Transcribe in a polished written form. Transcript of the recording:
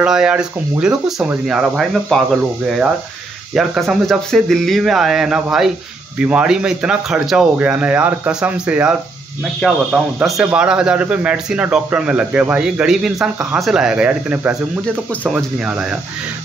रहा है यार इसको, मुझे तो कुछ समझ नहीं आ रहा भाई, मैं पागल हो गया यार। यार कसम से जब से दिल्ली में आए हैं ना भाई, बीमारी में इतना खर्चा हो गया ना यार, कसम से यार मैं क्या बताऊं, 10 से 12 हज़ार रुपये मेडिसिन और डॉक्टर में लग गए भाई। ये गरीब इंसान कहाँ से लाएगा यार इतने पैसे, मुझे तो कुछ समझ नहीं आ रहा यार।